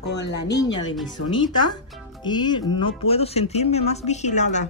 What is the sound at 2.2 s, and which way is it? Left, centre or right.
Speech, centre.